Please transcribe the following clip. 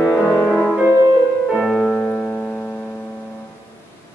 (no speech)